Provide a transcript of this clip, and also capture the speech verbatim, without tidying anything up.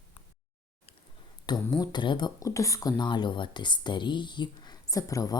Тому треба удосконалювати старі й запроваджувати.